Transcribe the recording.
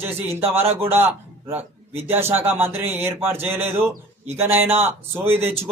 చేసి ఇంతవరకు కూడా విద్యాశాఖ మంత్రిని ఏర్పాటు చేయలేదు. ఇకనైనా సోయి తెచ్చుకో.